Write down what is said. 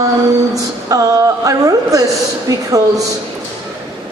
And I wrote this because